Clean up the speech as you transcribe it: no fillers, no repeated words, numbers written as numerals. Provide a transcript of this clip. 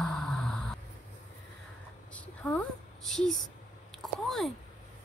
Huh? She's gone.